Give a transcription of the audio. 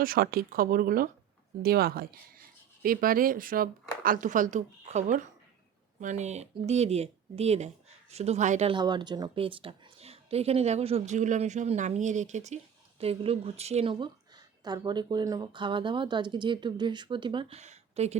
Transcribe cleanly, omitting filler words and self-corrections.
সঠিক খবরগুলো দেওয়া হয়। পেপারে সব আলতু ফালতু খবর মানে দিয়ে দিয়ে দিয়ে দেয় শুধু ভাইরাল হওয়ার জন্য পেজটা। তো এখানে দেখো সবজিগুলো আমি সব নামিয়ে রেখেছি, তো এগুলো গুছিয়ে নেবো, তারপরে করে নেবো খাওয়া দাওয়া। তো আজকে যেহেতু বৃহস্পতিবার, তো এখানে।